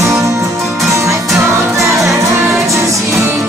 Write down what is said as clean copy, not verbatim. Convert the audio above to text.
I thought that I heard you sing.